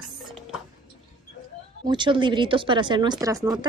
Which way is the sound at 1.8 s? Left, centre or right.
Centre.